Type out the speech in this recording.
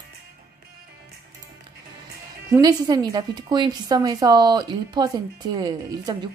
국내 시세입니다. 비트코인 빗썸에서 1%, 1.6%